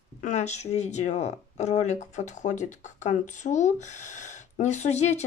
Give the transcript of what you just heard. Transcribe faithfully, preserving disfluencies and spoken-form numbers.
Наш видеоролик подходит к концу. Не судите.